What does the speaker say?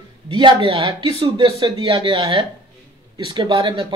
दिया गया है, किस उद्देश्य से दिया गया है, इसके बारे में।